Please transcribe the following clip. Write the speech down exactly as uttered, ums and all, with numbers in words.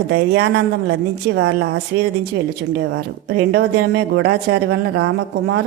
ధైర్యానందములు అందించి వారిని ఆశీర్వదించి వెళ్ళుచుండేవారు. రెండవ దినమే గూఢాచారి వలన రామకుమారు.